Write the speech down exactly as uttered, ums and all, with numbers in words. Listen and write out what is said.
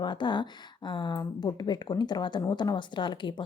తర్వాత బొట్టు పెట్టుకొని తర్వాత నూతన వస్త్రాలకి.